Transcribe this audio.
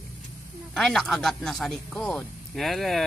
Ay, nakagat na sa likod. Hello.